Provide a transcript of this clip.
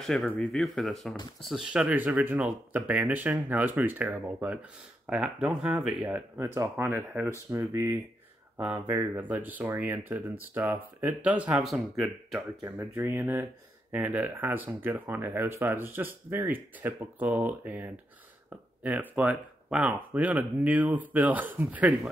Actually have a review for this one. This is Shudder's original, The Banishing. Now, this movie's terrible, but I don't have it yet. It's a haunted house movie, very religious oriented and stuff. It does have some good dark imagery in it, and it has some good haunted house vibes. It's just very typical, and but wow, we got a new film pretty much.